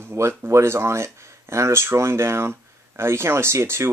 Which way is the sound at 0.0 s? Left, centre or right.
Right.